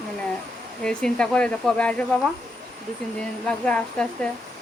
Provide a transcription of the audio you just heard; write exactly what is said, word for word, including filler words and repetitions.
মানে এই চিন্তা করে যে কবে আসবে বাবা, দু তিন দিন লাগবে আসতে আসতে।